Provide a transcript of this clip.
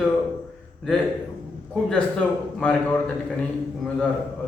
म्हणजे खूप जास्त मार्कावर त्या ठिकाणी उमेदवार.